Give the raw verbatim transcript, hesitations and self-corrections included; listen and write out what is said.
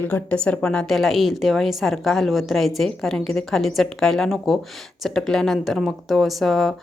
घट्टसरपणा त्याला येईल तेव्हा हे सारखं हलवत राहायचे, कारण की ते खाली चटकायला नको. चटकल्यानंतर मग तो असं.